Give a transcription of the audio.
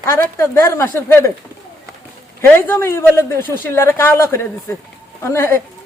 আর একটা 1.5 মাসের ফেডে সেই জমি বলে সুশীলারে কাওলা করে দিছে। মানে।